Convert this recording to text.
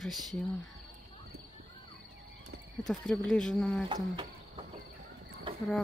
Красиво. Это в приближенном этом.